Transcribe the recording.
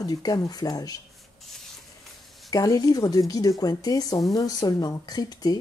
Du camouflage. Car les livres de Guy de Cointet sont non seulement cryptés,